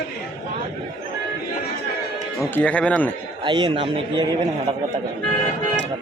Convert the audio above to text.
কি খাইবেন আপনি? আইয়েন, আপনি কি খাইবেন হঠাৎ কথা কইবেন।